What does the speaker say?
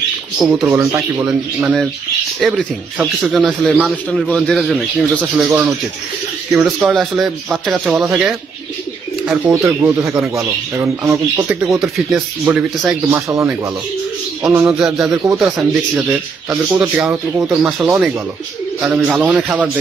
কবুতর বলেন, পাখি বলেন, মানে এভরিথিং, সব কিছুর জন্য আসলে মানুষ টানুষ বলেন, যেটার জন্য কৃমিডোজ আসলে করানো উচিত। কৃমিডোজ করালে আসলে বাচ্চা কাচ্চা ভালো থাকে আর কবুতরের গ্রোথ থাকে অনেক ভালো। এখন আমার প্রত্যেকটা কবুতর fitness, body fitness একদম মাশাআল্লাহ অনেক ভালো। অন্যান্য যাদের কবুতর আছে আমি দেখছি যাদের, তাদের কবুতর থেকে আমার কবুতর মাশাআল্লাহ অনেক ভালো, কারণ আমি ভালো অনেক খাবার দিই।